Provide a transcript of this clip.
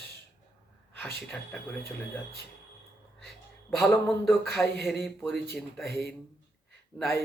হাসি ঠাট্টা করে চলে যাচ্ছে। ভালো মন্দ খাই হেরি পরিচিন্তাহীন, নাই।